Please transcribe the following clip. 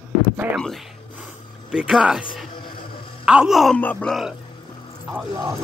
Family. Because outlaw my blood. Outlaw.